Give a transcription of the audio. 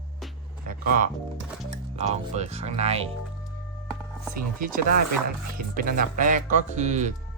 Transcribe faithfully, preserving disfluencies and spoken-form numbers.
แล้วก็ ลองเปิดข้างใน สิ่งที่จะได้เป็นเห็นเป็นอันดับแรกก็คือ